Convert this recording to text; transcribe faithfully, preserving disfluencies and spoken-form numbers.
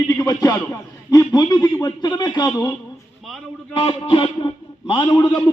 దిగి వచ్చాడు. ఈ భూమి దిగి వచ్చడమే కాదు, మానవుడుగా వచ్చాడు. మానవుడుగా.